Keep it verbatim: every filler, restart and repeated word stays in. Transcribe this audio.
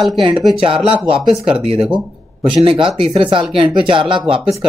के एंड पे चार लाख वापस कर दिए। देखो क्वेश्चन ने कहा तीसरे साल के एंड पे चार लाख वापस कर।